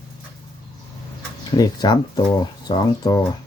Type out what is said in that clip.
เลขสามตัว สองตัว